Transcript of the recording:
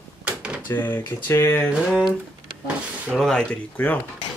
이제 개체는 이런 아이들이 있고요.